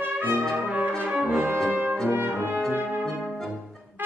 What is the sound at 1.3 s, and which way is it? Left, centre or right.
Brass instrument, right.